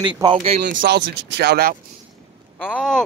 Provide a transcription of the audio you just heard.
Eat Paul Galen sausage, shout out. Oh,